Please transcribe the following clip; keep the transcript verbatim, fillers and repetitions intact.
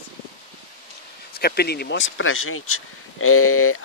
Scarpellini, mostra pra gente é,